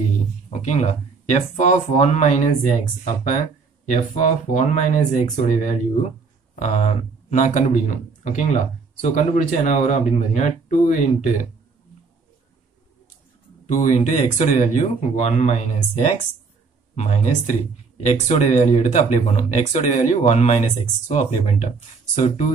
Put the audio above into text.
ஓகேங்களா? F of 1 minus x, அப்போ f of 1 minus x உடைய வேல்யூ நான் கண்டுபிடிக்கணும். ஓகேங்களா? ஸோ கண்டுபிடிச்சா என்ன வரும் அப்படின்னு பார்த்தீங்கன்னா 2 இன்ட்டு எக்ஸோட value 1 minus x minus 3. எக்ஸோட வேல்யூ எடுத்து அப்ளை பண்ணும். எக்ஸோட value 1 minus x, so apply பண்ணிட்டேன். ஸோ 2.